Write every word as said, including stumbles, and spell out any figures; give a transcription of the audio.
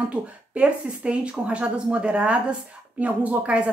Persistente com rajadas moderadas, em alguns locais.